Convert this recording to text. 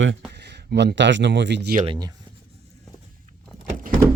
В вантажному відділенні.